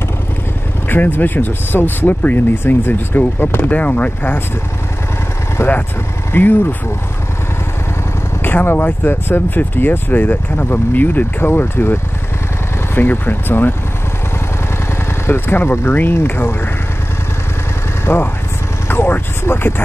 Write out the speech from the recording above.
Transmissions are so slippery in these things, they just go up and down right past it. But that's a beautiful, kind of like that 750 yesterday, that kind of a muted color to it. Fingerprints on it. But it's kind of a green color. Oh, it's gorgeous. Look at that.